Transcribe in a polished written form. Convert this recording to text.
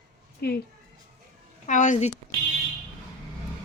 কি আওয়াজ দিচ্ছে?